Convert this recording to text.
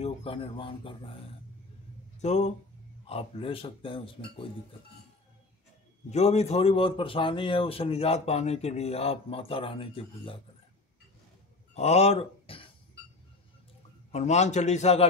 योग का निर्माण कर रहे हैं, तो आप ले सकते हैं, उसमें कोई दिक्कत नहीं। जो भी थोड़ी बहुत परेशानी है उससे निजात पाने के लिए आप माता रानी की पूजा करें और हनुमान चालीसा का।